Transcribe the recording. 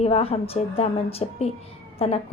వివాహం చేద్దామని చెప్పి తన.